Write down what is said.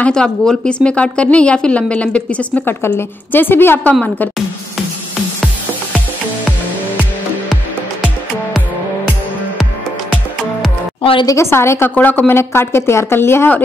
चाहे तो आप गोल पीस में काट कर लें या फिर लंबे लंबे पीसेस में कट कर लें, जैसे भी आपका मन करे। और ये देखिए सारे ककोड़ा को मैंने काट के तैयार कर लिया है। और